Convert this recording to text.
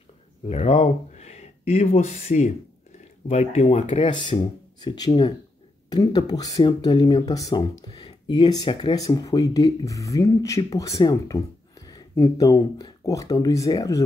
Legal? E você vai ter um acréscimo, você tinha 30% da alimentação. E esse acréscimo foi de 20%. Então, cortando os zeros,